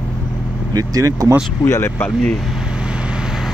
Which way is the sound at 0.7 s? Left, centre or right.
Right.